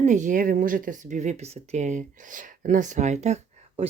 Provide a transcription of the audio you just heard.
Мене є, ви можете собі виписати на сайтах. Ось.